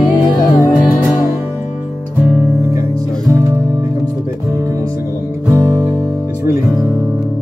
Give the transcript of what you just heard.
Around. Okay, so here comes the bit that you can all sing along with. It's really easy.